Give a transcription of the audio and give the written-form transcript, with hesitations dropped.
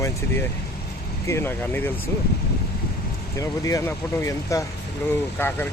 మంచిది. నాకు అన్నీ తెలుసు. తినబుద్ధి అన్నప్పుడు నువ్వు ఎంత ఇప్పుడు కాకర.